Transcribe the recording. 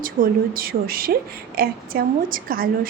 হলুদ সর্ষে, 1 চামচ কালো।